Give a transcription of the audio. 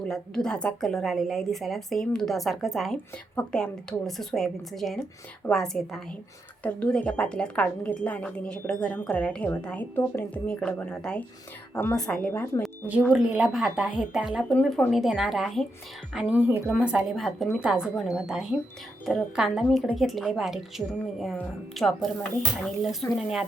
दुधाचा कलर आलेला आहे, दिसायला सेम दुधासारखंच आहे, फक्त यामध्ये थोडंसं सोयाबीनचं जे आहे ना वास येत आहे. तर दूध एका पातेल्यात काढून घेतलं आणि दिनेश इकडं गरम करायला ठेवत आहे. तोपर्यंत मी इकडं बनवत आहे मसाले भात. म्हणजे उरलेला भात आहे त्याला पण मी फोडणी देणार आहे आणि इकडं मसाले भात पण मी ताजं बनवत आहे. तर कांदा मी इकडे घेतलेला आहे बारीक चिरून चॉपरमध्ये आणि लसूण आणि.